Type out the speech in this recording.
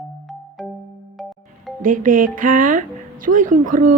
เด็กๆ คะ ช่วยคุณครู